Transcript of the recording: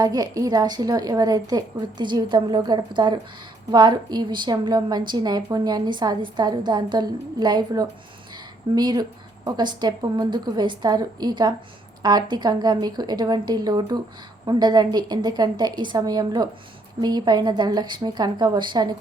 అలాగే ఈ రాశిలో ఎవరైతే వృత్తి జీవితంలో గడుపుతారో వారు ఈ విషయంలో మంచి నైపుణ్యాన్ని సాధిస్తారు. దాంతో లైఫ్లో మీరు ఒక స్టెప్ ముందుకు వేస్తారు. ఇక ఆర్థికంగా మీకు ఎటువంటి లోటు ఉండదండి. ఎందుకంటే ఈ సమయంలో మీ పైన ధనలక్ష్మి కనక వర్షాన్ని.